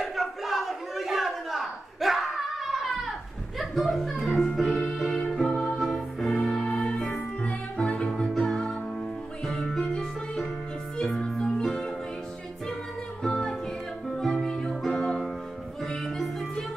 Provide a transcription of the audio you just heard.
Вкрала галілеянина! Рятуйте! Він воскрес, нема його там. Ми підійшли і всі зрозуміли, що тіла немає в гробі його. Винесли тіло.